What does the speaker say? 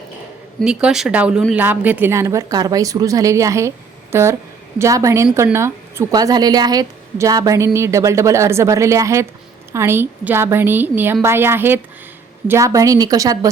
निकष डावलून लाभ घेतलेल्यांवर कारवाई सुरू झालेली आहे. तर ज्या बहिणींकडनं चुका झालेल्या आहेत, ज्या बहिणींनी डबल डबल अर्ज भरलेले आहेत आणि ज्या बहिणी नियमबाह्य आहेत, ज्या बहिणी निकषात.